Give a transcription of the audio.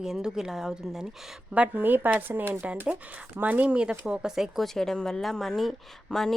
ఎందుకు ఇలా అవుతుందని. But me person ఏంటంటే మనీ మీద ఫోకస్ ఎక్కువ చేయడం వల్ల మనీ.